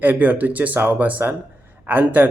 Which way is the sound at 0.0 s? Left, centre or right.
Right.